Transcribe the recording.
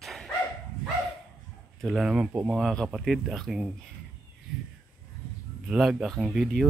Ito lang naman po mga kapatid, aking vlog, aking video.